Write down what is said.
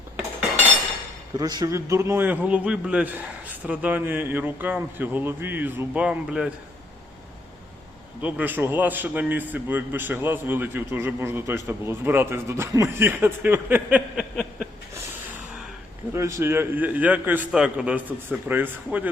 Короче, від дурної голови, блядь, страдання і рукам, і голові, і зубам, блядь. Добре, що глаз ще на місці, бо якби ще глаз вилетів, то вже можна точно було збиратись додому їхати. Короче, якось так у нас тут все происходит.